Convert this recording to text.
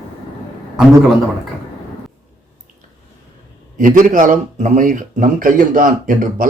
அன்பு கலந்த வணக்கம். எதிர்காலம் நம் கையில்தான் என்று.